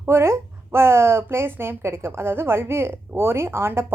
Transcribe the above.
ஒரு place name கிடைக்கும். அதாவது வல்வி ஓரி ஆண்ட.